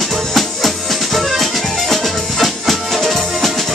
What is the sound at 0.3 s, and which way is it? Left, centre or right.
Music, centre.